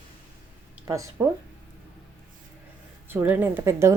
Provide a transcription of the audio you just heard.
పసుపు. చూడండి ఎంత పెద్దగా.